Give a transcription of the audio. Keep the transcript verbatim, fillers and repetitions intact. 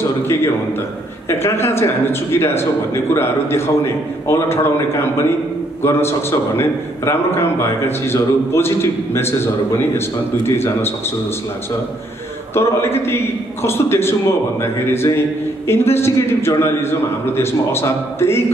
के के हुन् त, यहाँ कहाँ कहाँ चाहिँ हामी चुकिरहेछौँ भन्ने कुराहरू देखाउने, औँला ठडाउने काम पनि गर्न सक्छ भने राम्रो काम भएका चिजहरू, पोजिटिभ मेसेजहरू पनि यसमा दुइटै जान सक्छ जस्तो लाग्छ। तर अलिकति कस्तो देख्छु म भन्दाखेरि चाहिँ इन्भेस्टिगेटिभ जर्नलिजम हाम्रो देशमा असाध्यै।